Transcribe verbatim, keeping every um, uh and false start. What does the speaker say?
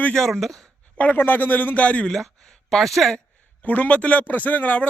ഉപദ്രവിക്കാറുണ്ട്, വഴക്കുണ്ടാക്കുന്നതിലൊന്നും കാര്യമില്ല. പക്ഷേ കുടുംബത്തിലെ പ്രശ്നങ്ങൾ അവിടെ.